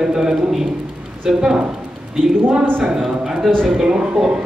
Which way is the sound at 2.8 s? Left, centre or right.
Centre.